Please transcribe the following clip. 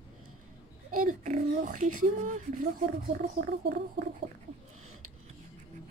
El rojísimo, rojo, rojo, rojo, rojo, rojo, rojo, rojo.